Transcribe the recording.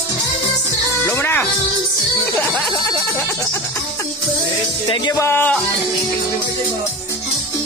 Blow mo na! Thank you po!